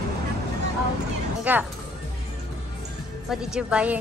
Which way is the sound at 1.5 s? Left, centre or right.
Centre.